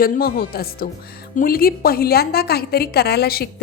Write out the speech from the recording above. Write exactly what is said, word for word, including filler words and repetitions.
जन्म होत असतो. मुलगी पहिल्यांदा काहीतरी करायला शिकते.